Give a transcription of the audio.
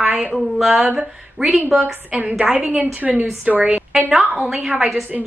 I love reading books and diving into a new story. And not only have I just